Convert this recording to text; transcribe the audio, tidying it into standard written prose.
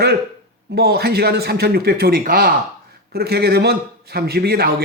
뭐 1시간은 3600조니까 그렇게 하게 되면 30이 나오게.